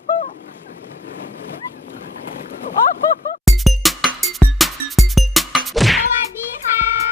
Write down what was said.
สวัสดีค่ะ